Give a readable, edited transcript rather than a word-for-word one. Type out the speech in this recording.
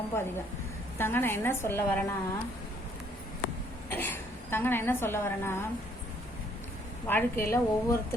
ரொம்ப அதிகம். தங்க, நான் என்ன சொல்ல வரேன்னா, வாழ்க்கையில் ஒவ்வொருத்தர்.